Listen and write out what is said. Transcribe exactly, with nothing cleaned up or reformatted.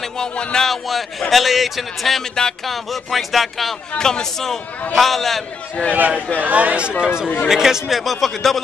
one one nine one, L A H entertainment dot com, hood pranks dot com, coming soon. Holla at me. Shit like that. All that shit comes soon. And catch me at motherfucking double.